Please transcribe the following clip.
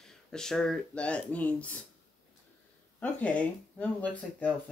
A shirt that needs, okay, that looks like they'll fit.